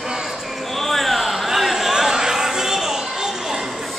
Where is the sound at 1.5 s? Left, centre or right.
Centre.